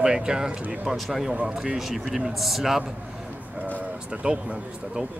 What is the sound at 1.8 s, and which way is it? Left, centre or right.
Speech, centre.